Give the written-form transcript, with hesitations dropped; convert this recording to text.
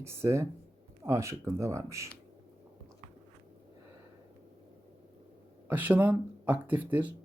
X'e A şıkkında varmış. Aşınan aktiftir.